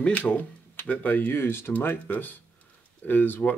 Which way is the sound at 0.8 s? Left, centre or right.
Left.